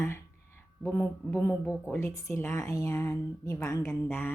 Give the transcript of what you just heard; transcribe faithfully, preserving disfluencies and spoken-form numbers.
Bumu- bumubuko ulit sila. Ayan. Di ba ang ganda?